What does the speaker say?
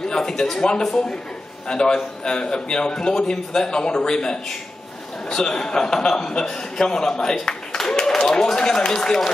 I think that's wonderful, and I applaud him for that, and I want a rematch. So come on up, mate. I wasn't going to miss the opportunity.